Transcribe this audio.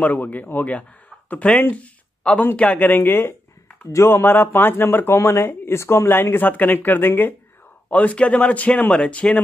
हो गया। तो फ्रेंड्स अब हम क्या करेंगे, जो हमारा 5 नंबर कॉमन है इसको हम लाइन के साथ कनेक्ट कर देंगे और उसके बाद हमारा 6 नंबर है, 6 नंबर।